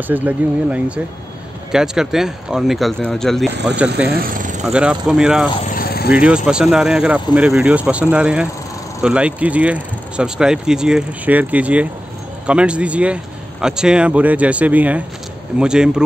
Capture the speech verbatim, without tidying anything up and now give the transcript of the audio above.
Buses लगी हुई हैं लाइन से, कैच करते हैं और निकलते हैं और जल्दी और चलते हैं। अगर आपको मेरा वीडियोस पसंद आ रहे हैं, अगर आपको मेरे वीडियोस पसंद आ रहे हैं तो लाइक कीजिए, सब्सक्राइब कीजिए, शेयर कीजिए, कमेंट्स दीजिए, अच्छे हैं बुरे जैसे भी हैं, मुझे इम्प्रूव।